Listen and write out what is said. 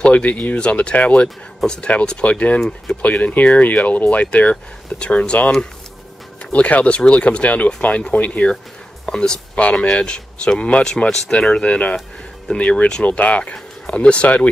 Plug that you use on the tablet. Once the tablet's plugged in, you plug it in here. You got a little light there that turns on. Look how this really comes down to a fine point here on this bottom edge. So much, much thinner than the original dock. On this side we